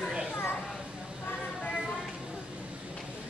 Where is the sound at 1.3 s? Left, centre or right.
Left.